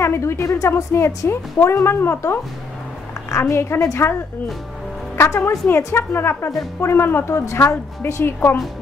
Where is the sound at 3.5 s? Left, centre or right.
Left.